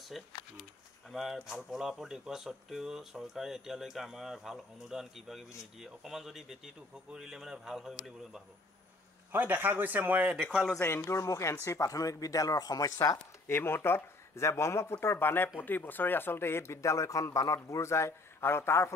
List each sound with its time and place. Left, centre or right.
0.2 s speech: centre
9.3 s speech: right
11.1 s speech: left
13.5 s speech: left
15.0 s speech: left
17.6 s speech: left